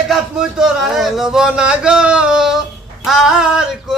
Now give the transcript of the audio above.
কাটমুই তোরা বলবো না গো আর।